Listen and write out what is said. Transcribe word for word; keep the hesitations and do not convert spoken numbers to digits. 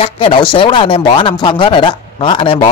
Cắt cái độ xéo đó anh em bỏ năm phân hết rồi đó. Đó, anh em bỏ.